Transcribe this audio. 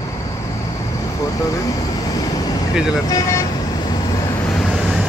Photo भी खींच लेते।